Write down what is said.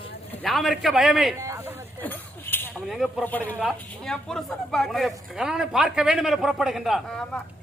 யாமிருக்க பயமே. அவன் எங்க புறப்படுகின்றான்? என் புருஷனை பார்க்க. உனது கணவனை பார்க்க வேண்டும் என்று புறப்படுகின்றான். ஆமா.